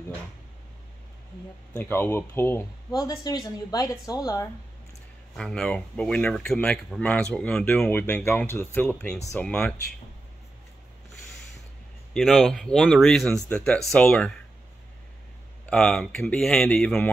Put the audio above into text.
Though. Yep. I think I will pull. Well, that's the reason you buy that solar. I know, but we never could make up our minds what we're going to do, and we've been gone to the Philippines so much. You know, one of the reasons that that solar can be handy even